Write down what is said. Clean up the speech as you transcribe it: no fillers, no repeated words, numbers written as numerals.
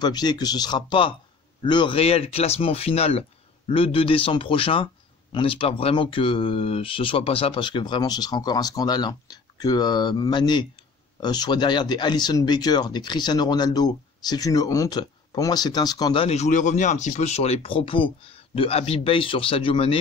Papier, que ce sera pas le réel classement final le 2 décembre prochain. On espère vraiment que ce soit pas ça, parce que vraiment ce sera encore un scandale, hein, que Mané soit derrière des Alisson Becker, des Cristiano Ronaldo. C'est une honte. Pour moi, c'est un scandale. Et je voulais revenir un petit peu sur les propos de Habib Beye sur Sadio Mané.